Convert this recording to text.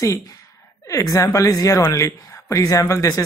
See, example is here only. For example, this is